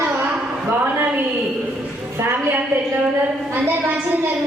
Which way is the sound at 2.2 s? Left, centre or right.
Right.